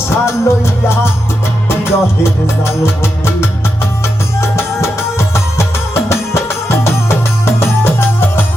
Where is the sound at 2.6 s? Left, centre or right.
Left.